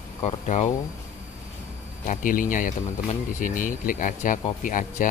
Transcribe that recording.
Core DAO. Tadi linknya ya teman-teman di sini, klik aja, copy aja.